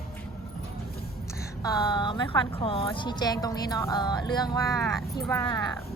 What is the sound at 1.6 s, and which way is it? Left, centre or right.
A woman's voice, centre.